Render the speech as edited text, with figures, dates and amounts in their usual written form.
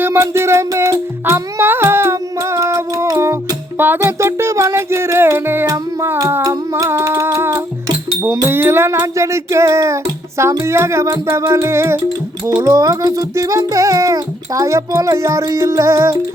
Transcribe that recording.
மந்திரமே அம்மா அம்மாவோ பாதம் தொட்டு வணங்குகிறேனே அம்மா அம்மா. பூமியில நான் ஜனிக்க சாமியாக வந்தவளே, பூலோகம் சுத்தி வந்தேன் தாய போல யாரும் இல்லை.